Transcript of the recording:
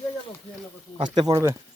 আসতে পড়বে।